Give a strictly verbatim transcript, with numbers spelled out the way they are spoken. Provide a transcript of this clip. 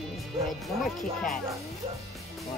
Good. No more Kit Kat.